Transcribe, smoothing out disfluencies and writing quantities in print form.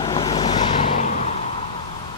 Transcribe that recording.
(no speech)